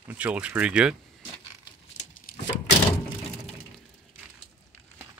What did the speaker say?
Windshield looks pretty good.